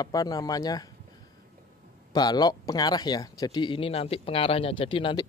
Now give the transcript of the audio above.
Apa namanya, balok pengarah ya. Jadi ini nanti pengarahnya. Jadi nanti